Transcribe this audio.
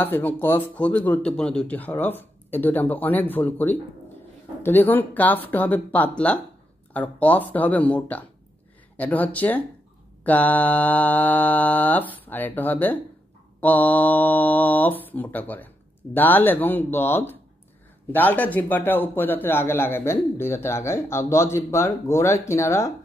এবং কফ খুবই গুরুত্বপূর্ণ দুটি হরফ, এই দুটো আমরা অনেক ভুল করি। তো দেখুন, কাফটা হবে পাতলা আর কফটা হবে মোটা। এটা হচ্ছে কাফ আর এটা হবে কফ, মোটা করে। দাল এবং দদ, দালটা জিহ্বাটা উপর দাঁতের আগে লাগাবেন, দুই দাঁতের আগায়, আর দ জিহ্বার গোড়ার কিনারা।